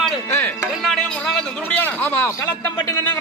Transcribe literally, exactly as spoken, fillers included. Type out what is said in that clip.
தென்னாடே முன்னாக. ஆமா. களத்தம்பட்டு.